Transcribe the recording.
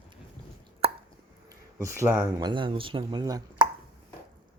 으슬랑 말랑 으슬랑 말랑.